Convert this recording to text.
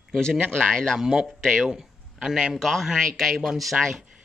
Cường xin nhắc lại là 1 triệu anh em có hai cây bonsai.